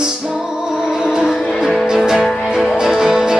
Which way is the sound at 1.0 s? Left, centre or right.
Centre.